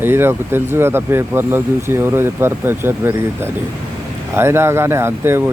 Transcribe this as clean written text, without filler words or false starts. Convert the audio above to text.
ఈయనకు తెలుసు కదా, పేపర్లో చూసి ఎవరో చెప్పారు పెన్షన్ పెరిగిందని. అయినా కానీ అంతే.